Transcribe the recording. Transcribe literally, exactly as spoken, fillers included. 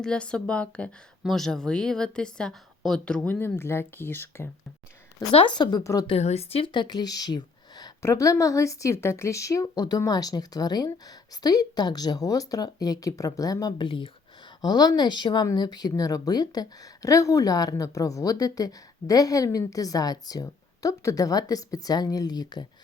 Для собаки може виявитися отруйним для кішки. Засоби проти глистів та кліщів. Проблема глистів та кліщів у домашніх тварин стоїть так же гостро, як і проблема бліх. Головне, що вам необхідно робити, регулярно проводити дегельмінтизацію, тобто давати спеціальні ліки.